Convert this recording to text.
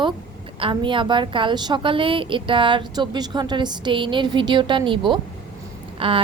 আমি আবার কাল সকালে এটার 24 ঘন্টার স্টেইনের ভিডিওটা নিব। আর।